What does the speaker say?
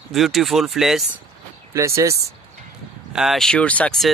Beautiful places, sure success.